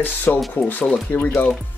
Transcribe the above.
It's so cool. So look, here we go.